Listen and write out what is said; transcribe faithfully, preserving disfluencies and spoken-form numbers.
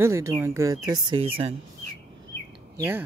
Really doing good this season. Yeah.